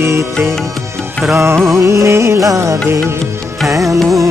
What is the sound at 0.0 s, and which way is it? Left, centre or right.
Music, right.